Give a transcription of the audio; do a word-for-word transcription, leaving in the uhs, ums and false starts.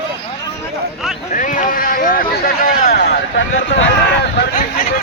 नहीं होगा टक्कर। टक्कर तो।